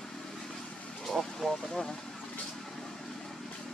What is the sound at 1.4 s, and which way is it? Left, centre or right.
Vehicle, centre.